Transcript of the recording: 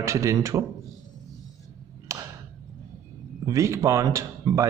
Into weak bond by